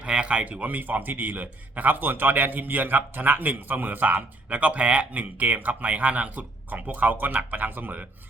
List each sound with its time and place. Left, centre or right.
0.0 s a man's voice: right